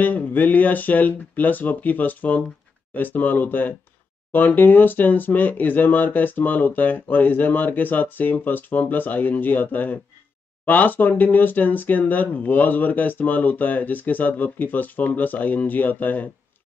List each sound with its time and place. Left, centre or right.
0.0 s speech: left